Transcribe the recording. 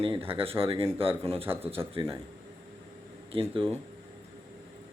ঢাকা শহরে কিন্তু আর কোনো ছাত্রছাত্রী নাই, কিন্তু।